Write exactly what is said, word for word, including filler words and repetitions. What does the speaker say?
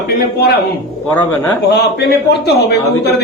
প্রেমে পড়া হুম। পড়াবে না? হ্যাঁ, প্রেমে পড়তে হবে। আমি তো কবুতর।